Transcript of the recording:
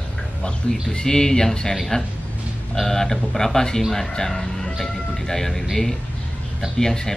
Waktu itu sih yang saya lihat ada beberapa sih macam teknik budidaya lele, tapi yang saya